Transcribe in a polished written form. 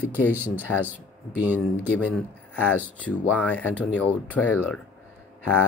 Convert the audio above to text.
Justification has been given as to why Antonio Trallo